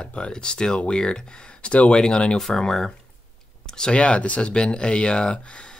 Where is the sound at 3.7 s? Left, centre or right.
Left.